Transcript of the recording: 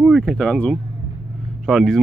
Ui, kann ich da ranzoomen? Schau, in diesem